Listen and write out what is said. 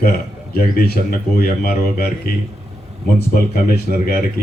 జగదీష్ అన్నకు, ఎంఆర్ఓ గారికి, municipal commissioner గారికి.